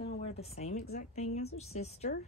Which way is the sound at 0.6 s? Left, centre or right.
Centre.